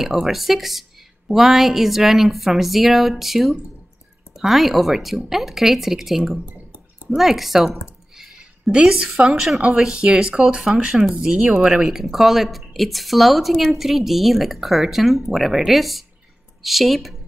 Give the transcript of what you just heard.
Over 6, y is running from 0 to pi over 2, and it creates a rectangle, like so. This function over here is called function z, or whatever you can call it. It's floating in 3D, like a curtain, whatever it is, shape.